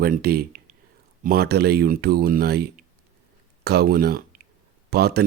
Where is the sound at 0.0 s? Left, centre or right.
Right.